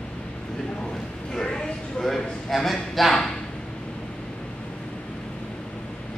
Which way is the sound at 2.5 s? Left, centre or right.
Centre.